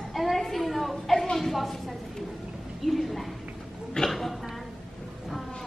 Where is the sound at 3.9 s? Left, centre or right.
Centre.